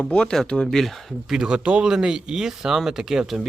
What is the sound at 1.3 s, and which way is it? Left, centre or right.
Speech, centre.